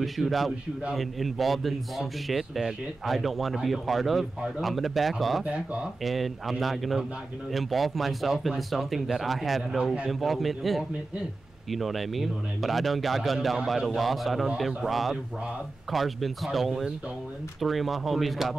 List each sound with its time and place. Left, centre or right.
0.0 s a man's voice: centre
5.4 s speech: right
6.0 s a man's voice: centre